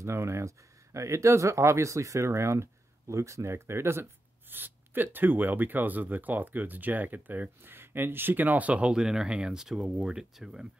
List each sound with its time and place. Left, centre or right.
0.0 s speech: right; by 10.7 s centre